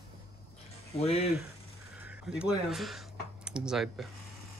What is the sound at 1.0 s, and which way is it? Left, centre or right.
Speech, centre.